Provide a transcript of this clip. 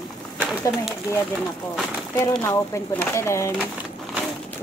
Ito may idea din ako. Pero na-open ko na. Tadam!